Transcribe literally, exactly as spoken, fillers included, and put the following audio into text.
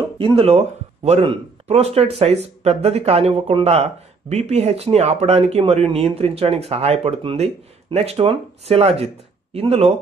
ఇందులో Varun prostate size పెద్దది కానివ్వకుండా బీపీహెచ్ని ఆపడానికి మరియు నియంత్రించడానికి సహాయపడుతుంది. Next one shilajit. ఇందులో.